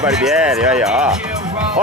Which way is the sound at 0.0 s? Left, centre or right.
Centre.